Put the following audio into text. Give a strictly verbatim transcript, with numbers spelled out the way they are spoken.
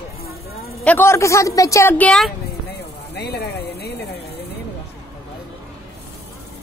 एक और के साथ पेचे लग गया है। नहीं नहीं होगा, नहीं लगाएगा ये, नहीं लगाएगा ये, नहीं लगा सकता भाई।